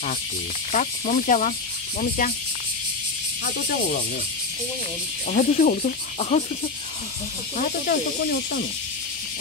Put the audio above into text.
パクパク。もみちゃんは？もみちゃん。ハートちゃんおらんね。ここにおる。あ、ハートちゃんおると。あ、ハートちゃん。ハートちゃんそこにおったの。